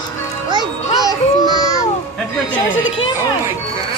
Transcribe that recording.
What's this, Mom? Happy birthday. Show it to the camera. Oh my God.